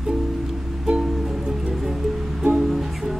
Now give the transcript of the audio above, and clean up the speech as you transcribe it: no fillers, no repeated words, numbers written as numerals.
And I give it one more try.